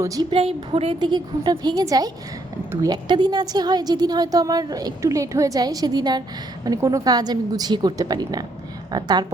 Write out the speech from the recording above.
রোজই প্রায় ভোরের দিকে ঘুমটা ভেঙে যায়। দুই একটা দিন আছে হয় যেদিন হয়তো আমার একটু লেট হয়ে যায়, সেদিন আর মানে কোনো কাজ আমি গুছিয়ে করতে পারি না। আর তারপর।